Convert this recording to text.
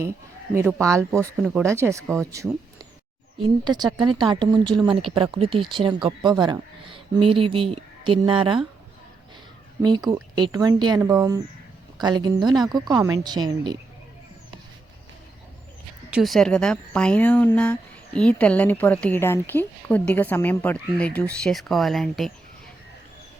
మీరు పాలు పోసుకుని కూడా చేసుకోవచ్చు. ఇంత చక్కని తాటిముంజలు మనకి ప్రకృతి ఇచ్చిన గొప్ప వరం. మీరు ఇవి తిన్నారా? మీకు ఎటువంటి అనుభవం కలిగిందో నాకు కామెంట్ చేయండి. చూశారు కదా, పైన ఉన్న ఈ తెల్లని పొర తీయడానికి కొద్దిగా సమయం పడుతుంది జ్యూస్ చేసుకోవాలంటే.